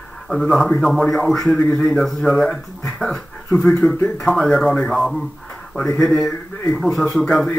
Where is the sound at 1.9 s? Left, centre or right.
Centre.